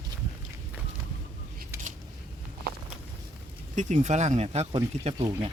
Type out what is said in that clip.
ที่จริงฝรั่งเนี่ยถ้าคนคิดจะปลูกเนี่ย